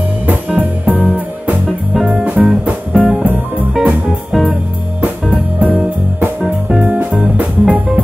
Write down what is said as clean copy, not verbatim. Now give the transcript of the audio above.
(no speech)